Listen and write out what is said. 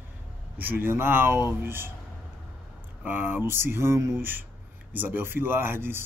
Juliana Alves, a Lucy Ramos, Isabel Fillardis.